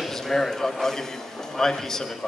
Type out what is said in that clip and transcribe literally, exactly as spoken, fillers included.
Is marriage. I'll, I'll give you my piece of advice.